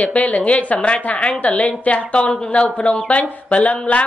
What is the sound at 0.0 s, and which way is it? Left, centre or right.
Speech, left.